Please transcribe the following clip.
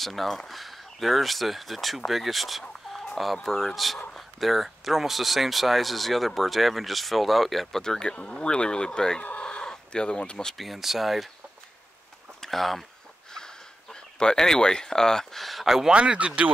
And now there's the two biggest birds. They're almost the same size as the other birds. They haven't just filled out yet, but they're getting really, really big. The other ones must be inside. But anyway, I wanted to do